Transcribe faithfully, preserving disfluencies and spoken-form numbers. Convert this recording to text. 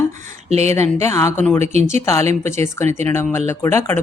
లేదంటే ఆకును ఉడికించి తాలింపు చేసుకొని తినడం వల్ల కూడా కడుపు.